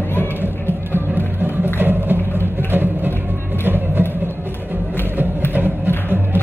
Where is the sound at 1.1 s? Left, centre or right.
Right.